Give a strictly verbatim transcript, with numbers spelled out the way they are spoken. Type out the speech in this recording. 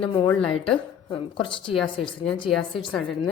മുകളിലായിട്ട് കുറച്ച് chia seeds, ഞാൻ ചിയാ സീഡ്സാണ് ഇടുന്നത്.